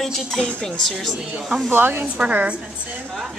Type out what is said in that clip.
Taping, seriously. I'm vlogging for her.